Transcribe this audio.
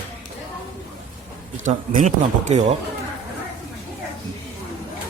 일단 메뉴판 한번 볼게요.